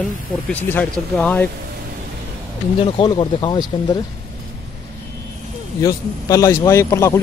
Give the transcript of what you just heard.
और पिछली साइड चल के हाँ एक इंजन खोल कर दिखाऊँ इसके अंदर। यो पहला इसका एक पल्ला खुल।